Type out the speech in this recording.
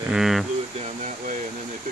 Blew it down that way, and then they